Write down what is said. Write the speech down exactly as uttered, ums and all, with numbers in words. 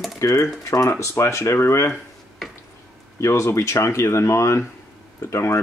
Goo, try not to splash it everywhere. Yours will be chunkier than mine, but don't worry.